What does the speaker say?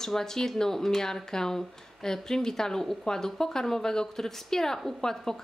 Potrzebować jedną miarkę Primvitalu układu pokarmowego, który wspiera układ pokarmowy.